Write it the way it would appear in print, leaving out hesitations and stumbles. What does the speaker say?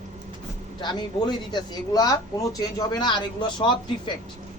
এটা আমি বলেই দিতেছি, এগুলা কোনো চেঞ্জ হবে না। আর এগুলো সব ডিফেক্ট।